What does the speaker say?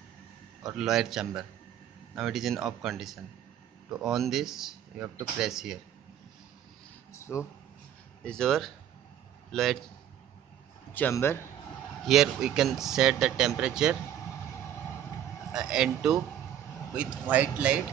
or lower chamber. Now it is in off condition. To on this, you have to press here. So this is our lower chamber. Here we can set the temperature N2 with white light.